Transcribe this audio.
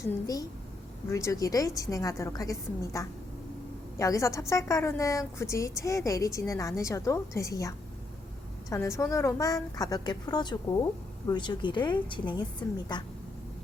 준 뒤 물주기를 진행하도록 하겠습니다. 여기서 찹쌀가루는 굳이 체에 내리지는 않으셔도 되세요. 저는 손으로만 가볍게 풀어주고 물주기를 진행했습니다.